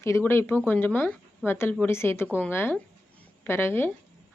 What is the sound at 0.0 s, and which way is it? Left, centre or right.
A woman's voice, centre.